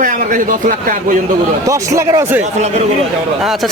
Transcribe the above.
ভাই, আমার কাছে 10 লাখ টাকা পর্যন্ত গরু আছে। 10 লাখেরও আছে? 10 লাখেরও গরু আছে আমার। আচ্ছা।